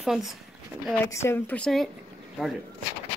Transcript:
Phone's like 7%. Charge it.